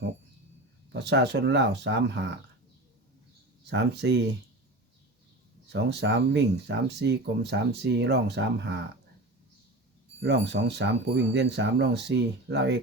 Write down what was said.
6 ประชาชนลาว 35 34 23 วิ่ง 34 กลม 34 ร่อง 35 ร่อง 23 ผู้วิ่งเด่น 3 ร่อง 4 ลาวเอก